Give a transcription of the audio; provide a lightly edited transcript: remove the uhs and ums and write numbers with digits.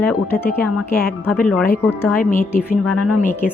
উঠে থেকে আমাকে একভাবে লড়াই করতে হয়, মেয়ের টিফিন বানানো, মেয়েকে।